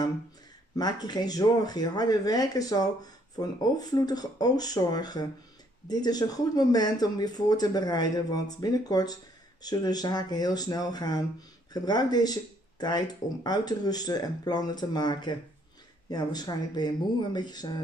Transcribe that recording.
Maak je geen zorgen, je harde werken zal voor een overvloedige oogst zorgen. Dit is een goed moment om je voor te bereiden, want binnenkort zullen de zaken heel snel gaan. Gebruik deze tijd om uit te rusten en plannen te maken. Ja, waarschijnlijk ben je moe, een beetje.